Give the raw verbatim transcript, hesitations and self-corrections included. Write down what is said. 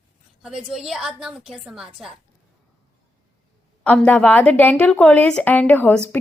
હવે જોઈએ આજના મુખ્ય સમાચાર. Ahmedabad dental college and hospital.